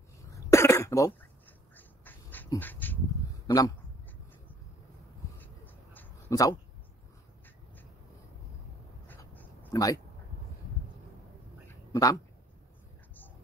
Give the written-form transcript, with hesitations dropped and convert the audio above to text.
54, 55, 56, 57, 58.